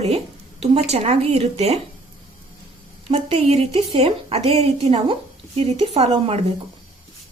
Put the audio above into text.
ತುಂಬ ಚೆನ್ನಾಗಿ ಇರುತ್ತೆ. ಮತ್ತೆ ಈ ರೀತಿ ಸೇಮ್ ಅದೇ ರೀತಿ ನಾವು ಈ ರೀತಿ ಫಾಲೋ ಮಾಡಬೇಕು.